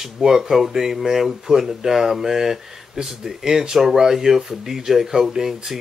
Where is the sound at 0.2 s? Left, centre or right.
Centre.